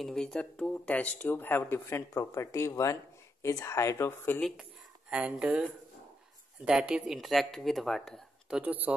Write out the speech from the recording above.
In which the two test tube have different property. One is hydrophilic and that is interact with water. तो जो